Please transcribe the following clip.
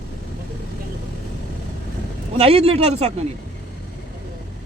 ಒಂದು 5 ಲೀಟ್ರ್ ಆದ್ರೂ ಸಾಕು ನನಗೆ.